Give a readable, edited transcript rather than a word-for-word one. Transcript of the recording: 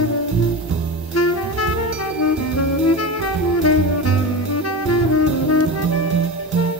(no speech)